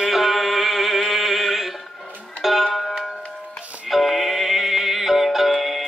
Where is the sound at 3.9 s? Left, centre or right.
Centre.